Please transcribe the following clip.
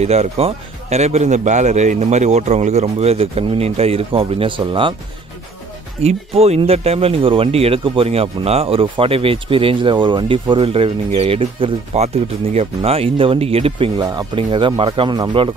இதாக இருக்கும். நிறைய பேர் இந்த பேலரு இந்த மாதிரி ஓட்டுறவங்களுக்கு ரொம்பவே அது கன்வீனியண்ட்டாக இருக்கும் அப்படின்னே சொல்லலாம். இப்போது இந்த டைமில் நீங்கள் ஒரு வண்டி எடுக்க போகிறீங்க அப்படின்னா, ஒரு 45 HP ரேஞ்சில் ஒரு வண்டி 4 வீல் டிரைவ் நீங்கள் எடுக்கிறதுக்கு பார்த்துக்கிட்டு இருந்தீங்க அப்படின்னா இந்த வண்டி எடுப்பீங்களா அப்படிங்கிறத மறக்காமல் நம்மளோட